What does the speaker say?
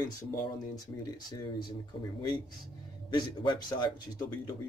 Some more on the intermediate series in the coming weeks. Visit the website, which is